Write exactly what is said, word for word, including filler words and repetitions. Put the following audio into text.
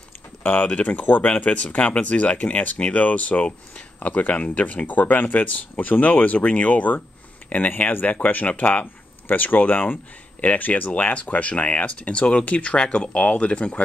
Uh, the different core benefits of competencies, I can ask any of those. So I'll click on the difference in core benefits. What you'll know is it'll bring you over, and it has that question up top. If I scroll down, it actually has the last question I asked, and so it'll keep track of all the different questions.